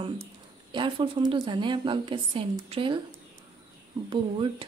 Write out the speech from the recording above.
ইয়াৰ ফুল ফৰ্মটো জানে আপোনালোকে, central board.